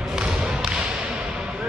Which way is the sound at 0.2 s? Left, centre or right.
Centre.